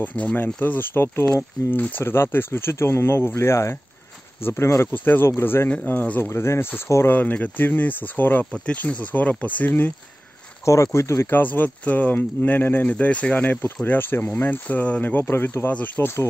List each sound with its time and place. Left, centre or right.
0.0 s speech: left
1.2 s speech: left
4.9 s speech: left
5.7 s speech: left
6.3 s speech: left
7.1 s speech: left
10.6 s speech: left
11.2 s speech: left
16.0 s speech: left